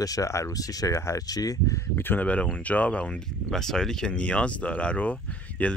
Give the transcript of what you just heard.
عروسیشه یا هرچی، می‌تونه بره اونجا و اون وسایلی که نیاز داره رو یه.